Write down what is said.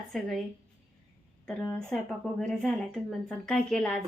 सगळे. तर स्वयंपाक वगैरे झालाय. तुम्ही म्हणसाल काय केलं आज?